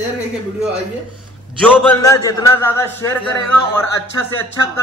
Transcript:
Share करके video आई है। जो बंदा जितना ज्यादा शेयर करेगा और अच्छा से अच्छा।